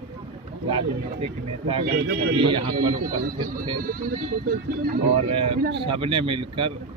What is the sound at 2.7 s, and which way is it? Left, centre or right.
Speech, right.